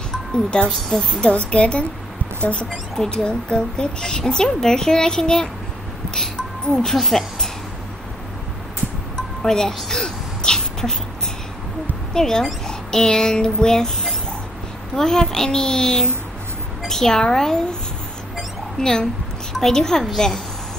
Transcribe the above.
Ooh, those good. Those look pretty good. Go good. Is there a bear shirt I can get? Ooh, perfect. Or this. Yes, perfect. There we go. And with, do I have any tiaras? No, but I do have this.